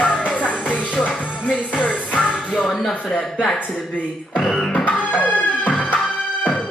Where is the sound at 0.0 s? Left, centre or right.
Left.